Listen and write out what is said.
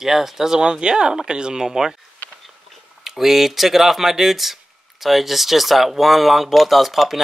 Yeah, that's the one. Yeah, I'm not going to use them no more. We took it off, my dudes. So it's just that one long bolt that was popping